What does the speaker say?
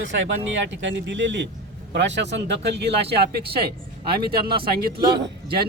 साहेबांनी या ठिकाणी दिलेली प्रशासन दखल घेईल अशी अपेक्षा आहे. आम्ही त्यांना सांगितलं ज्यांनी.